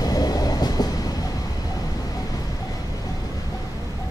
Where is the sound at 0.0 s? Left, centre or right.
Left.